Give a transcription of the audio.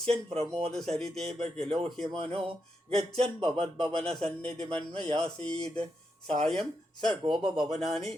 പശ്യൻ പ്രമോദ സരിതേവ കിലോഹ്യമനോ ഗച്ഛൻ ഭവദ്ഭവന സന്നിധിമന്വയാസീത്. സായം സ ഗോപഭവനാനി.